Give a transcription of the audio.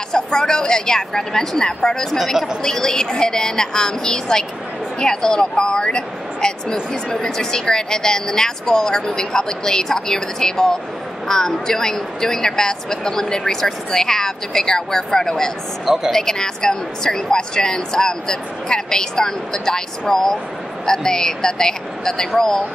So Frodo, I forgot to mention that. Frodo's moving completely hidden. He has a little guard. His movements are secret, and then the Nazgul are moving publicly, talking over the table, doing their best with the limited resources they have to figure out where Frodo is. Okay. They can ask him certain questions that kind of based on the dice roll that they roll.